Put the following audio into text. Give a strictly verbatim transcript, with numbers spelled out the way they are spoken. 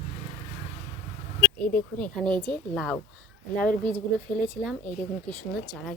এই দেখুন এখানে এই যে লাউ, লাউয়ের বীজগুলো ফেলেছিলাম, এই দেখুন কি সুন্দর চারা।